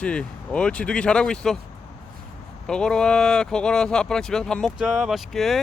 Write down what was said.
옳지, 누기 잘하고 있어. 더 걸어와. 더 걸어와서 아빠랑 집에서 밥 먹자. 맛있게.